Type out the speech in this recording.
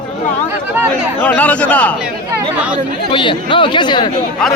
నారాజనా.